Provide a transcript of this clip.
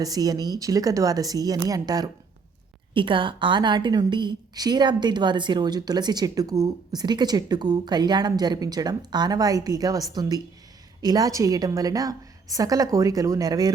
అని, చిలుక ద్వాదశి అని అంటారు. ఇక ఆనాటి నుండి క్షీరాబ్ది ద్వాదశి రోజు తులసి చెట్టుకు, ఉసిరిక చెట్టుకు కళ్యాణం జరిపించడం ఆనవాయితీగా వస్తుంది. ఇలా చేయటం వలన సకల కోరికలు నెరవేరు.